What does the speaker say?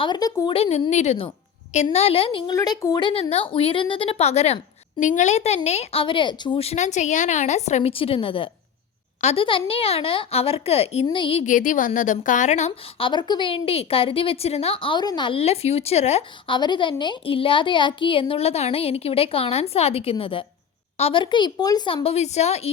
അവരുടെ കൂടെ നിന്നിരുന്നു. എന്നാൽ നിങ്ങളുടെ കൂടെ നിന്ന് ഉയരുന്നതിന് പകരം നിങ്ങളെ തന്നെ അവർ ചൂഷണം ചെയ്യാനാണ് ശ്രമിച്ചിരുന്നത്. അത് തന്നെയാണ് അവർക്ക് ഇന്ന് ഈ ഗതി വന്നതും. കാരണം അവർക്ക് വേണ്ടി കരുതി വച്ചിരുന്ന ആ ഒരു നല്ല ഫ്യൂച്ചർ അവർ തന്നെ ഇല്ലാതെയാക്കി എന്നുള്ളതാണ് എനിക്കിവിടെ കാണാൻ സാധിക്കുന്നത്. അവർക്ക് ഇപ്പോൾ സംഭവിച്ച ഈ